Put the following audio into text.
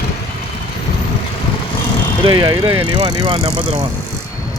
இரு ஐயா, இரு ஐயா, நீ வா, நீ வா, நம்பத்துறேன் வா.